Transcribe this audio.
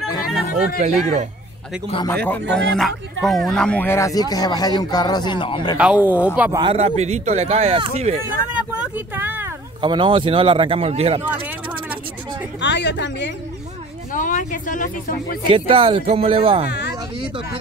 Un peligro. Así como con una mujer así que se baje de un carro así, no, hombre. Ah, oh, papá, rapidito le cae así, ve. Yo no me la puedo quitar. ¿Cómo no? Si no la arrancamos la tijera. No, a ver, mejor me la quito. Ah, yo también. No, es que solo si son pulseritas. ¿Qué tal? ¿Cómo le va?